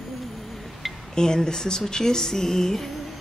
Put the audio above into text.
And this is what you see.